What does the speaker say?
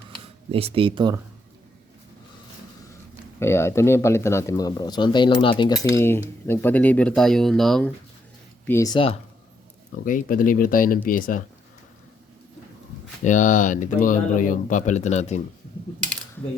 Na stator. Kaya ito na yung palitan natin mga bro. So antayin lang natin kasi nagpa-deliver tayo ng pyesa. Okay, pa-deliver tayo ng pyesa. Yan, ito mga bro yung papalitan natin.